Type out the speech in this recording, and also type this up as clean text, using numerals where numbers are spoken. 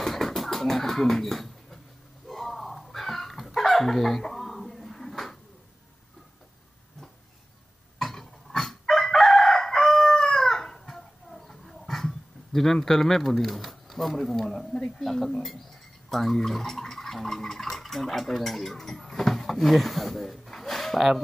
Tengah kebun gitu. Nggih. Jenengan daleme pundi? Wah, mriku malah. Mriki. Caket. Tanggi. Tanggi. Nang RT lagi. Nggih. RT. Pak RT.